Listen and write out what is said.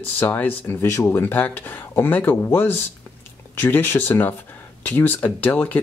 Size and visual impact, Omega was judicious enough to use a delicate